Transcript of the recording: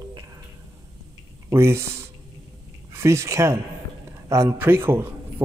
With fish can and prickles.